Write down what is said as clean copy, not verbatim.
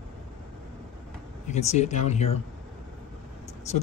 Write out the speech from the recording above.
You can see it down here. So